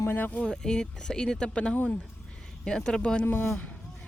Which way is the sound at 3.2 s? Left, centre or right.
Left.